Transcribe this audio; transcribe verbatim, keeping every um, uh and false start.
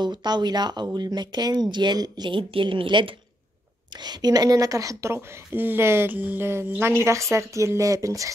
طاولة أو المكان ديال العيد ديال الميلاد، بما اننا كنحضروا l'anniversaire ديال بنت.